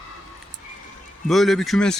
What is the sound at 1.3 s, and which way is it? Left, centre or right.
Speech, centre.